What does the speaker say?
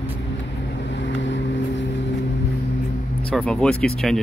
Sorry if my voice keeps changing.